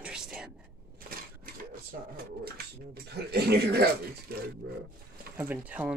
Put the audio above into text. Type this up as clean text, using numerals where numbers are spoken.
Understand that. Yeah, that's not how it works. You need to put it in your graphics card, bro. I've been telling.